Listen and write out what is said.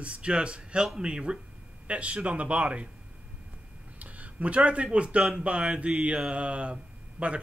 Just helped me etched it on the body, which I think was done by the.